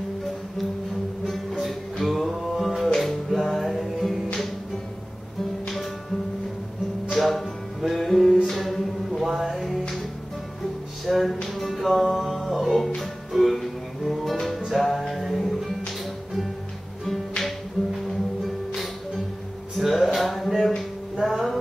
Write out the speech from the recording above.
จะกลัวอะไร จับมือฉันไว้ ฉันก็ อบอุ่นหัวใจ เธออาจเหน็บหนาว